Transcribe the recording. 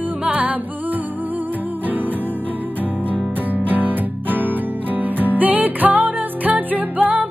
My boots. They called us country.